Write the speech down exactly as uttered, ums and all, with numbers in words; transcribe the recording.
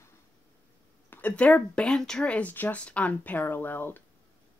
Their banter is just unparalleled.